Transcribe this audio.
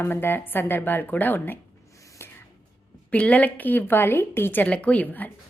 సందర్భాలు కూడా ఉన్నాయి. పిల్లలకి ఇవ్వాలి, టీచర్లకు ఇవ్వాలి.